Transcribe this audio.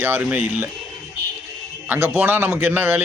யாருமே இல்லை. அங்கே போனால் நமக்கு என்ன வேலை?